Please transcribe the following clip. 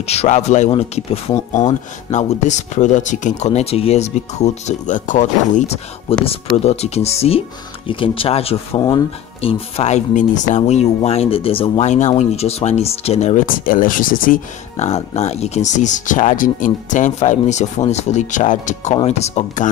Traveler, you want to keep your phone on. Now with this product, you can connect your USB cord to it. With this product, you can see you can charge your phone in 5 minutes. And when you wind it, there's a winder. When you just wind it, generates electricity. Now you can see it's charging in 10-5 minutes. Your phone is fully charged. The current is organic.